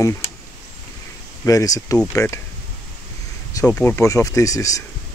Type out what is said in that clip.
Where is a two bed. So purpose of this is